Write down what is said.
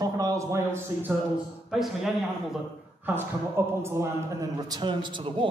Crocodiles, whales, sea turtles, basically any animal that has come up onto the land and then returns to the water.